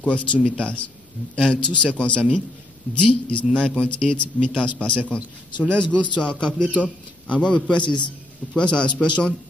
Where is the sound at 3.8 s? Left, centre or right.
Left.